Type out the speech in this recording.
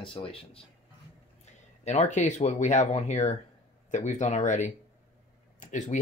Installations. In our case, what we have on here that we've done already is we